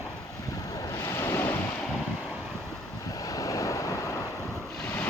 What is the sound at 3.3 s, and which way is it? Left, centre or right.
Vehicle, left.